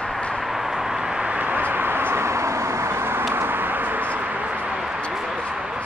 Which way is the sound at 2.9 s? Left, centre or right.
Right.